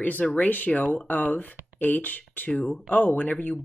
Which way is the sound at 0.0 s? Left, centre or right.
Left.